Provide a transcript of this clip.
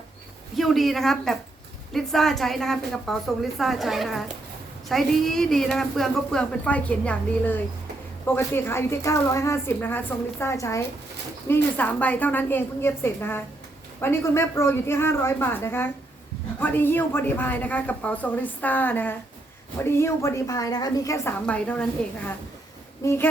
หิ้วดีนะคะแบบลิซ่าใช้นะคะ เป็นกระเป๋าทรงลิซ่าใช้นะคะ ใช้ดีดีนะคะเปลืองก็เปลืองเป็นฝ้ายเขียนอย่างดีเลย ปกติขายอยู่ที่ 950 นะคะ ทรงลิซ่าใช้ มีอยู่ 3 ใบเท่านั้นเองเพิ่งเย็บเสร็จนะคะ วันนี้คุณแม่โปรอยู่ที่ 500 บาทนะคะ พอดีหิ้วพอดีพายนะคะกระเป๋าทรงลิซ่านะคะ พอดีหิ้วพอดีพายนะคะ มีแค่ 3 ใบเท่านั้นเองนะคะ มีแค่